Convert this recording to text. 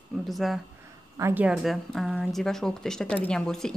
Biza agarda Diva Sholkda ishlatadigan bo'lsak.